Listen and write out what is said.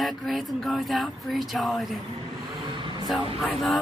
Decorates and goes out for each holiday. So I love.